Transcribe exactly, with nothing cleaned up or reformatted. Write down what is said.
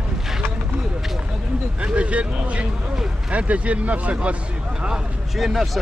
انت شيل شيل انت شيل نفسك بس، شيل نفسك.